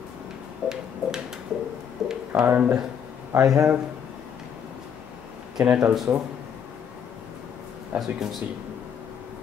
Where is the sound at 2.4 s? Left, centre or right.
Right.